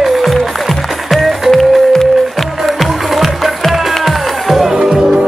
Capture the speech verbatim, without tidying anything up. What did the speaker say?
Todo el mundo vai cantar.